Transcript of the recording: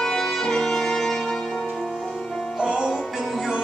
Open your